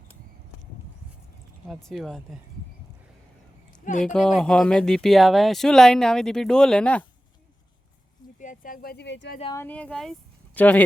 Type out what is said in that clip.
સાચી વાત હે. દેખો, હમે દીપી આવે. શું લાઈન આવે દીપી? ડોલ હે ના? દીપી આજ શાકભાજી વેચવા જવાની હે ગાઈસ. ચો.